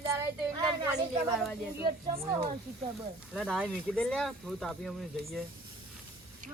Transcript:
દાડાએ તો એકદમ પાણી નહીં વાળવા દેતો. એટલે ડાય મૂકી દે લ્યા, થોડું તાપી અમે જઈએ.